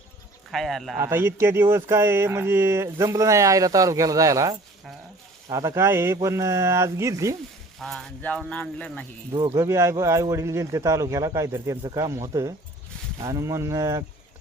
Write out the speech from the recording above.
खायला. आता इतक्या दिवस काय आहे, म्हणजे जमलं नाही आईला तालुक्याला जायला. हा. आता काय आहे, पण आज गेलती. हा, जाऊन आणलं नाही. दोघं बी आई वडील गेलते तालुक्याला, काहीतरी त्यांचं काम होतं आणि म्हणून.